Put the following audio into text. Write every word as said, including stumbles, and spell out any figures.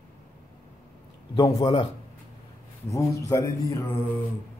Donc voilà, vous, vous allez lire euh,